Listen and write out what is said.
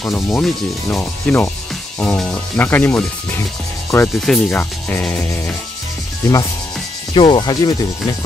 このもみじの木の中にもですね、こうやってセミが、います。今日初めてですね、こ